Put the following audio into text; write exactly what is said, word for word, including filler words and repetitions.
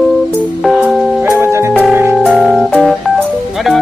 Pwede man janitor fish. Pwede man.